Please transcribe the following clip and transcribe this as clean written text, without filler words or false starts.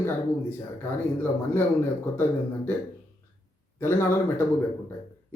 కాని భూమి తీశారు. కానీ ఇందులో మళ్ళీ ఉన్న కొత్తది ఏంటంటే తెలంగాణలో మెట్ట భూమి ఎక్కువ ఉంటాయి.